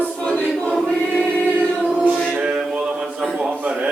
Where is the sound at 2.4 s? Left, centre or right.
Right.